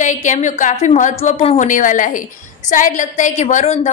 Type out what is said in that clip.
एक कैमियो काफी महत्वपूर्ण होने वाला है। शायद लगता है कि वरुण।